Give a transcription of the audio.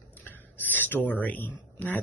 Story. Not